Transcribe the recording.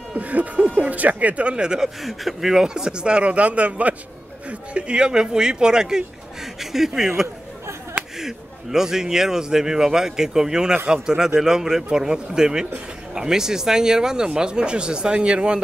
Un chaketon le do. Mi baba se esta rodando embasho. I yo me fui por aki. I los inyervos de mi baba, ke komio una haftona del ombre por modo de mi. A mi se esta inyervando, mas muncho se esta inyervando.